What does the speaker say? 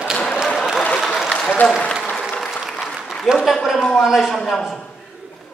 एउटा कुरा म उहाँलाई सम्झाउँछु।